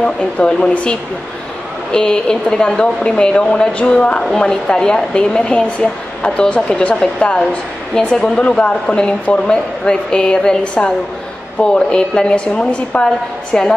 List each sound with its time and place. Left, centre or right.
0.0 s speech: centre